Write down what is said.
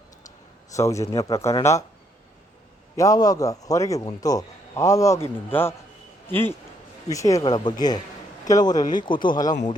ಸೌಜನ್ಯ ಪ್ರಕರಣ ಯಾವಾಗ ಹೊರಗೆ ಬಂತೋ ಆವಾಗಿನಿಂದ ಈ ವಿಷಯಗಳ ಬಗ್ಗೆ ಕೆಲವರಲ್ಲಿ ಕುತೂಹಲ ಮೂಡಿ.